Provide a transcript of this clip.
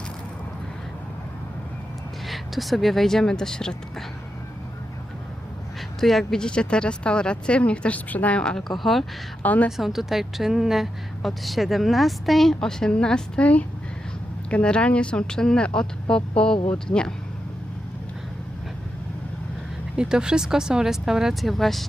Tu sobie wejdziemy do środka. Tu, jak widzicie, te restauracje, w nich też sprzedają alkohol. One są tutaj czynne od 17, 18. Generalnie są czynne od popołudnia. I to wszystko są restauracje właśnie.